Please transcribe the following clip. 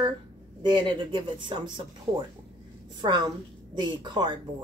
Then it'll give it some support from the cardboard.